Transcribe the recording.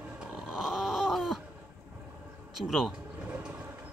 징그러워.